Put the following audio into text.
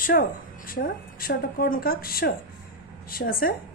क्ष, क्ष षटकोण का क्ष, श से।